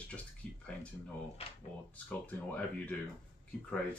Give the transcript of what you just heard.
Just to keep painting or sculpting or whatever you do, keep creating.